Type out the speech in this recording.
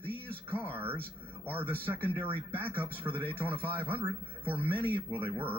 These cars are the secondary backups for the Daytona 500 for many, well, they were.